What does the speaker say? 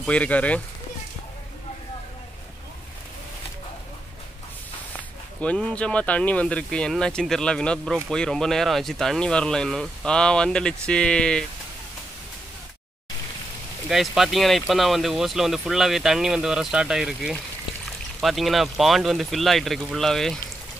போயிருக்காரு. கொஞ்சமாக தண்ணி வந்திருக்கு, என்னாச்சுன்னு தெரியல. வினோத் ப்ரோ போய் ரொம்ப நேரம் ஆச்சு, தண்ணி வரல இன்னும். வந்துடுச்சு கைஸ். பார்த்தீங்கன்னா இப்போ தான் வந்து ஓஸில் வந்து ஃபுல்லாகவே தண்ணி வந்து வர ஸ்டார்ட் ஆகிருக்கு. பார்த்தீங்கன்னா பாண்ட் வந்து ஃபில் ஆகிட்டு இருக்கு ஃபுல்லாகவே.